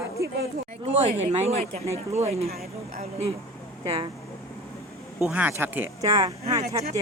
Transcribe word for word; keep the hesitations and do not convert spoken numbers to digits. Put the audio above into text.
กล้วยเห็นไหมเนี่ยในกล้วยเนี่ย ถ่ายรูปเอาเลย นี่จ้า ผู้ห้าชัดเถอะ จ้าห้าชัดเจ